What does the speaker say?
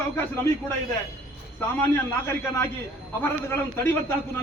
ಅವಕಾಶ ನಮಗೆ ಕೂಡ ಇದೆ. ಸಾಮಾನ್ಯ ನಾಗರಿಕನಾಗಿ ಅಪರಾಧಗಳನ್ನು ತಡೆಯುವಂತಹ ಹಕ್ಕು.